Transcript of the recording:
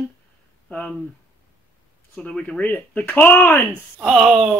So that we can read it. The cons! Oh.